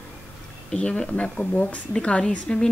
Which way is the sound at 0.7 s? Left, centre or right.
Centre.